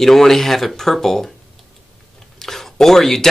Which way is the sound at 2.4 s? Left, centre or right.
Centre.